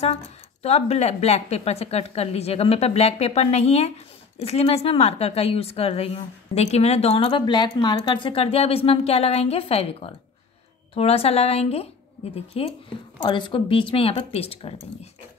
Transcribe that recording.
तो आप black pepper से कट कर लीजिएगा। मेरे पास ब्लैक पेपर नहीं है इसलिए मैं इसमें मार्कर का यूज़ कर रही हूँ। देखिए मैंने दोनों पे ब्लैक मार्कर से कर दिया। अब इसमें हम क्या लगाएंगे, फेविकॉल थोड़ा सा लगाएंगे, ये देखिए, और इसको बीच में यहाँ पे पेस्ट कर देंगे।